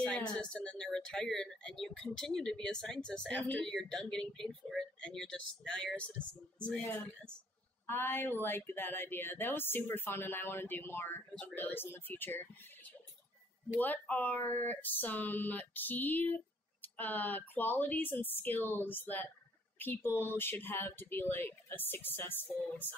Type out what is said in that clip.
Scientist and then they're retired, and you continue to be a scientist after you're done getting paid for it, and you're just, now you're a citizen scientist, I guess. I like that idea. That was super fun, and I want to do more of those in the future. What are some key qualities and skills that people should have to be like a successful